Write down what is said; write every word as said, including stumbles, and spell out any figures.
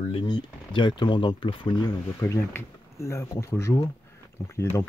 Je l'ai mis directement dans le plafonnier, on voit pas bien là contre-jour. Donc il est dans le